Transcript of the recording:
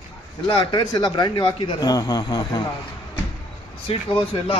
ಎಲ್ಲ ಟೈರ್ಸ್ ಎಲ್ಲ brand new ಹಾಕಿದ್ದಾರೆ. ಹಾಂ ಹಾಂ ಹಾಂ ಹಾಂ ಸೀಟ್ ಕವರ್ಸ್ ಎಲ್ಲ.